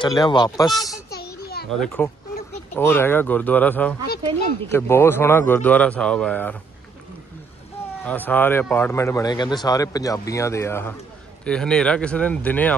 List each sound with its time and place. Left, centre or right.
0.0 s speech: centre
1.1 s children playing: left
1.7 s speech: centre
8.0 s speech: centre